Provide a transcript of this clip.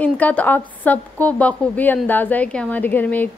इनका तो आप सबको बखूबी अंदाज़ा है कि हमारे घर में एक